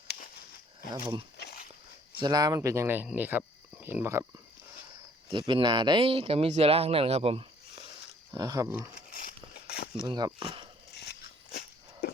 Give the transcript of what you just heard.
ครับผม เชื้อรามันเป็นยังไงนี่ครับ เห็นบ่ครับ จะเป็นหนาได้ก็มีเชื้อราทั้งนั้นครับผม นะครับ เบิ่งครับ